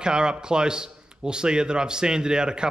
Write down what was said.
Car up close, we'll see that I've sanded out a couple.